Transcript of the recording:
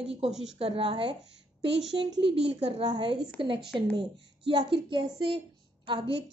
की कोशिश कर रहा है, पेशेंटली डील कर रहा है इस कनेक्शन में कि आखिर कैसे आगे।